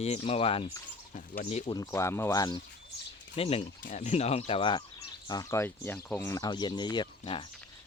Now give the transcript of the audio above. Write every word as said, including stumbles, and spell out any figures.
นี้เมื่อวาน วันนี้อุ่นกว่าเมื่อวาน นิดหนึ่งนะพี่น้องแต่ว่า ก็ยังคงหนาวเย็นเยือกนะ